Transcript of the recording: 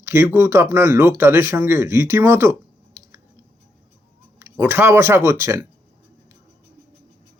কেউ কেউ তো আপনার লোক তাদের সঙ্গে রীতিমতো ওঠা বসা করছেন।